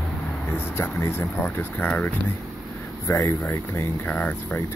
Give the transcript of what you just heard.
It is a Japanese import, this car originally. Very, very clean car. It's very